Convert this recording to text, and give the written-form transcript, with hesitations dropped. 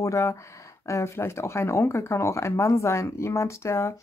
Oder vielleicht auch ein Onkel, kann auch ein Mann sein. Jemand, der